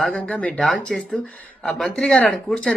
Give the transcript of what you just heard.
భాగంగా మేము డాన్స్ చేస్తూ ఆ మంత్రి గారు ఆడ కూర్చొని.